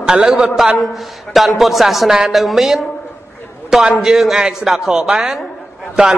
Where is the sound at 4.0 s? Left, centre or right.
Centre.